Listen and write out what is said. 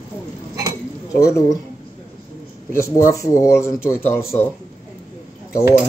So we do, we just bore a few holes into it also. So we want